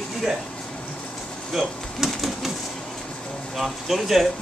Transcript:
Do that. Go. No, show the jab.